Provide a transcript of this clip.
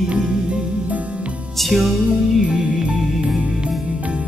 秋雨。